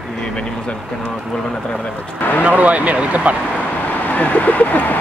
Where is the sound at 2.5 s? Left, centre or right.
Right.